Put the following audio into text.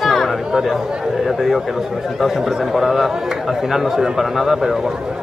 Una buena victoria. Ya te digo que los resultados en pretemporada al final no sirven para nada, pero bueno.